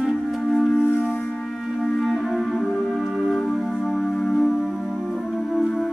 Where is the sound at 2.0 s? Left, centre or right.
Centre.